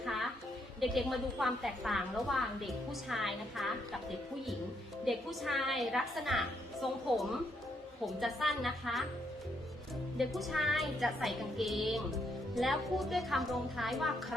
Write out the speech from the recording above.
คะเด็กๆมาดูความแตกต่างระหว่างเด็กผู้ชายนะคะ กับเด็กผู้หญิง เด็กผู้ชายลักษณะทรงผม ผมจะสั้นนะคะ เด็กผู้ชายจะใส่กางเกง แล้วพูดด้วยคำลงท้ายว่าค